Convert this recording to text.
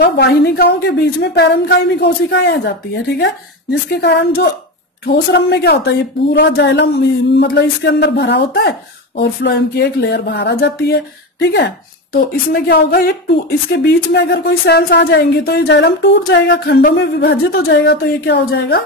वाहिनिकाओं के बीच में पैरेन्काइमी कोशिकाएं आ जाती है, ठीक है, जिसके कारण जो ठोस रम में क्या होता है, ये पूरा जाइलम मतलब इसके अंदर भरा होता है और फ्लोएम की एक लेयर बाहर आ जाती है, ठीक है। तो इसमें क्या होगा, ये इसके बीच में अगर कोई सेल्स आ जाएंगे तो ये जाइलम टूट जाएगा, खंडों में विभाजित हो जाएगा, तो ये क्या हो जाएगा?